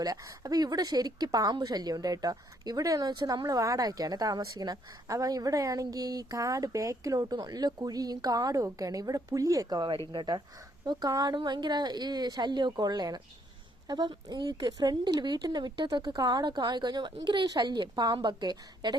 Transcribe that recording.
അപ്പോൾ ഇവിടെ ശരിക്കും പാമ്പ് ശല്യമുണ്ട് കേട്ടോ. ഇവിടെ എന്ന് വെച്ചാൽ നമ്മൾ വാടകയ്ക്കാണ് താമസിക്കുന്നത്. അപ്പം ഇവിടെയാണെങ്കിൽ ഈ കാട് ബാക്കിലോട്ട് നല്ല കുഴിയും കാടും ഒക്കെയാണ്. ഇവിടെ പുലിയൊക്കെ വരും കേട്ടോ. അപ്പോൾ കാടും ഭയങ്കര ഈ ശല്യമൊക്കെ ഉള്ളതാണ്. അപ്പം ഈ ഫ്രണ്ടിൽ വീട്ടിന്റെ മുറ്റത്തൊക്കെ കാടൊക്കെ ആയിക്കഴിഞ്ഞാൽ ഭയങ്കര ഈ ശല്യം, പാമ്പൊക്കെ.